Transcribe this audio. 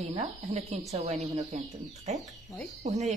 هنا كاين الثواني وهنا كاين الدقيق. وهنايا.